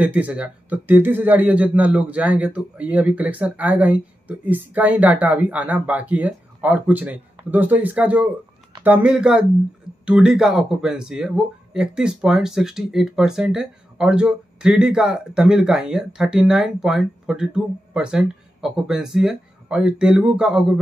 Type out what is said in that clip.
33,000। तो 33,000 ये जितना लोग जाएंगे तो ये अभी कलेक्शन आएगा ही, तो इसका ही डाटा अभी आना बाकी है और कुछ नहीं। तो दोस्तों इसका जो तमिल का 2D का ऑक्यूपेंसी है वो 31.68% है और जो 3D का तमिल का ही है 39.42% ऑक्यूपेंसी है और ये तेलुगु का।